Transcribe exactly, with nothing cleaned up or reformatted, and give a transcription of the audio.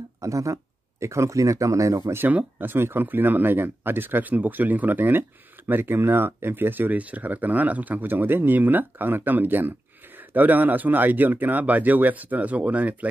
Antang account khulina gita man·ai nok ma·siamo nasong account khulina man·aigen. A description box o link ko natengene marikemna M P S C register kharakta nanga nasong changku jangode nimuna khang nakta man·gen. Dau dangan asongna I D onkena baje website nasong online apply.